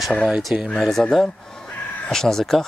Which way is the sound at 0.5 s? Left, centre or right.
Centre.